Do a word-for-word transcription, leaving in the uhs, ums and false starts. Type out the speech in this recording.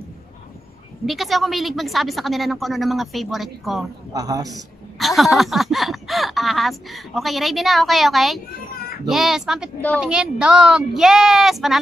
Hindi kasi ako mahilig magsabi sa kanila ng kung ano ng mga favorite ko. Ahas. Ahas. Okay, ready na. Okay, okay. Dog. Yes, pampit, patingin. Dog. Yes! Panalo.